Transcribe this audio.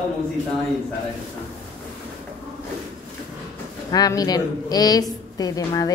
Ah, miren, este de madera.